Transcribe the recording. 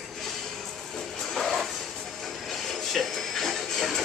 Shit.